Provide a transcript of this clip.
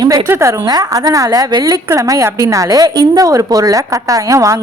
பெற்று தருங்க. அதனால வெள்ளிக்கிழமை அப்படின்னாலே இந்த ஒரு பொருளை கட்டாயம் வாங்க.